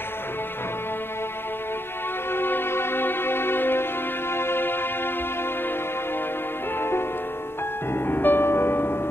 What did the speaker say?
(no speech)